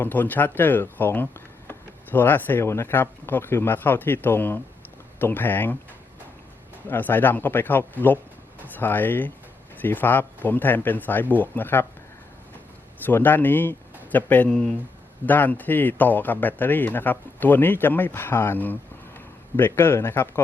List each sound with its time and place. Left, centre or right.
0.0 s speech: left
6.8 s speech: left
13.1 s speech: left
14.5 s speech: centre
15.3 s speech: left